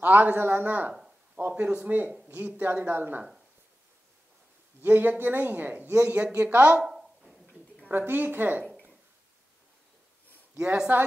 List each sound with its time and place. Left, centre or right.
0.0 s speech: right
4.8 s speech: right
6.8 s a sound: centre
7.9 s speech: right
10.5 s speech: centre